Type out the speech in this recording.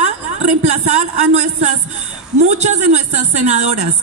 Reemplazar a muchas de nuestras senadoras.